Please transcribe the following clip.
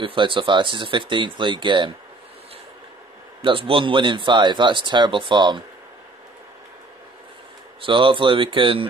We've played so far. This is the 15th league game. That's 1 win in 5. That's terrible form. So hopefully we can